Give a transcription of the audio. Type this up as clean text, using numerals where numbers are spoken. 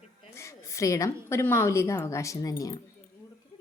Freedom ഒരു മൗലിക അവകാശം തന്നെയാണ്.